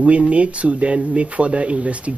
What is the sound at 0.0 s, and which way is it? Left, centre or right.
Speech, right.